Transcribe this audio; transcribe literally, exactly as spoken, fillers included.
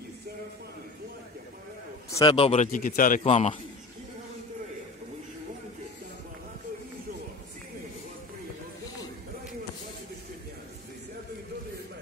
Все добре, тільки ця реклама.